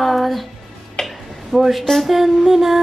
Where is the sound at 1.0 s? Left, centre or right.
Left.